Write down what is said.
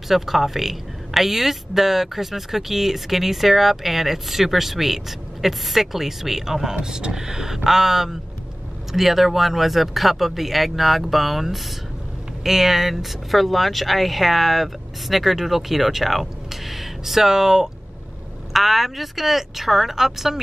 Of coffee. I used the Christmas cookie skinny syrup and it's super sweet. It's sickly sweet almost. The other one was a cup of the eggnog bones. And for lunch, I have Snickerdoodle Keto Chow. So I'm just gonna turn up some